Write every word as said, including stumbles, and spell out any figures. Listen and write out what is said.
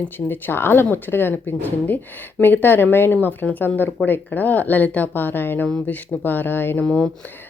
చాలా ముచ్చటగా అనిపించింది. మిగతా రిమైనింగ్ మా ఫ్రెండ్స్ అందరూ కూడా ఇక్కడ లలితా పారాయణం, విష్ణు పారాయణము.